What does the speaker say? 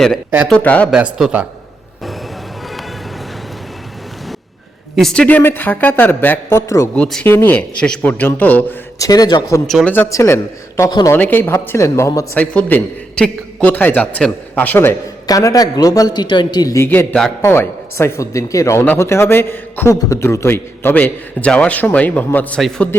এতটা ব্যস্ততা। স্টেডিয়ামে থাকা তার ব্যাগপত্র গুছিয়ে নিয়ে শেষ পর্যন্ত ছেড়ে যখন চলে যাচ্ছিলেন, তখন অনেকেই ভাবছিলেন মোহাম্মদ সাইফুদ্দিন ঠিক কোথায় যাচ্ছেন। আসলে কানাডা গ্লোবাল টি-20 লিগে ডাক পাওয়ায় সাইফুদ্দিনকে রওনা হতে হবে খুব দ্রুতই। তবে যাওয়ার সময় মোহাম্মদ সাইফুদ্দিন।